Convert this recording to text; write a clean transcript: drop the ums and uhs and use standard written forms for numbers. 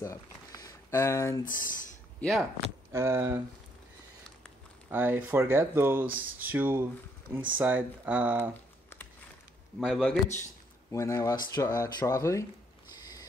Up. And yeah, I forget those two inside my luggage when I was traveling.